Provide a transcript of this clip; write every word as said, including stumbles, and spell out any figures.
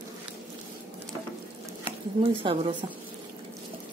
Es muy sabrosa.